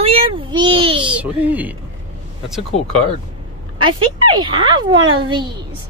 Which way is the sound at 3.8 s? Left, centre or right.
Right.